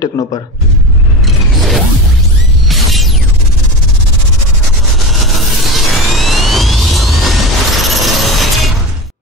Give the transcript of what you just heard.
Techno पर।